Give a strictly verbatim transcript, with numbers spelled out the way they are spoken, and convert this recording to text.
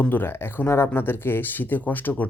বন্ধুরা, এখন আর আপনাদেরকে শীতে কষ্ট করতে